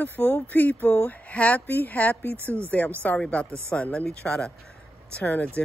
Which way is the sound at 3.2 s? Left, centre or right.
Centre.